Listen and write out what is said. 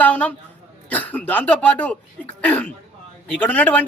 ఉన్నాం. దాంతోపాటు ఇక్కడ ఉన్నటువంటి